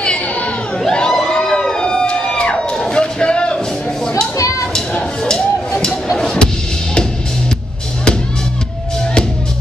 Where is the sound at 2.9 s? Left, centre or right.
Left.